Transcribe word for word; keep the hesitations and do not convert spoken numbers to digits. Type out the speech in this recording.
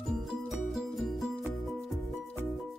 (no speech)